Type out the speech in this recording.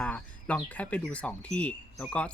ลองแค่ไปดู 2 ที่แล้วก็